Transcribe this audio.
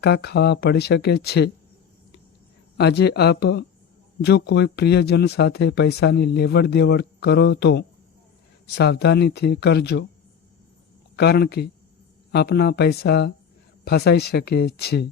ખાવા પડી શકે છે. આજે આપ જો કોઈ પ્રિયજન સાથે પૈસાની લેવડ દેવડ કરો તો સાવધાનીથી કરજો, કારણ કે આપના પૈસા ફસાઈ શકે છે.